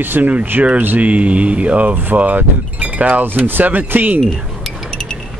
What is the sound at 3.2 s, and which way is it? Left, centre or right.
Speech, right.